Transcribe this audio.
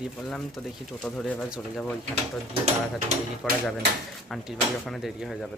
দিয়ে পড়লাম, তো দেখি টোটো ধরে এবার চলে যাবো ওইখানে। তো গিয়ে তাড়াতাড়ি দেরি করা যাবে না, আন্টির বাড়ি ওখানে দেরি হয়ে যাবে।